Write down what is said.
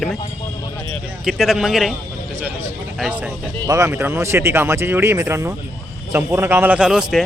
कितने तक मांगे रे? ऐसा आहे. बघा मित्रांनो, शेती कामाची जोडी आहे मित्रांनो, संपूर्ण कामाला चालू असते.